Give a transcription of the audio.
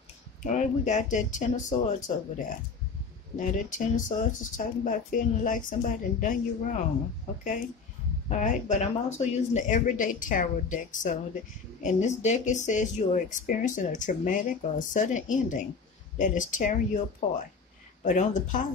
All right, we got that Ten of Swords over there. Now that Ten of Swords is talking about feeling like somebody done you wrong, okay? All right, but I'm also using the Everyday Tarot deck. So in this deck it says you are experiencing a traumatic or a sudden ending that is tearing you apart. But on the positive,